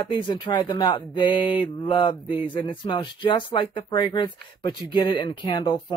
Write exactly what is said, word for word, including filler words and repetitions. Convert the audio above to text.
These and tried them out. They love these, and it smells just like the fragrance, but you get it in candle form.